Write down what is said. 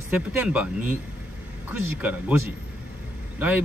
September 2、9時から5時。ライブ。